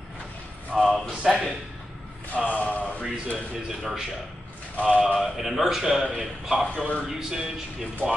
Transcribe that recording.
The second reason is inertia. And inertia in popular usage implies